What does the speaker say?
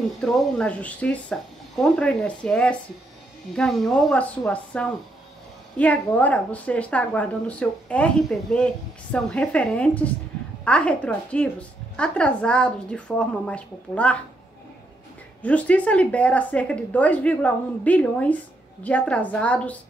Entrou na justiça contra o INSS, ganhou a sua ação e agora você está aguardando o seu RPV, que são referentes a retroativos atrasados de forma mais popular? Justiça libera cerca de 2,1 bilhões de atrasados.